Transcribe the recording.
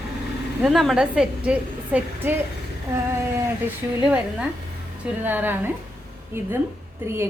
ഇത് നമ്മുടെ സെറ്റ് ടിഷ്യൂവിൽ വരുന്ന ചുരിദാറാണ്. ഇതും 3.